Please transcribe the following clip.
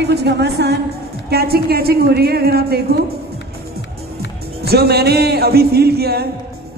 कुछ घमासान catching catching हो रही है अगर आप देखो। जो मैंने अभी फील किया है।